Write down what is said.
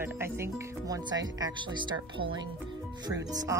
But I think once I actually start pulling fruits off.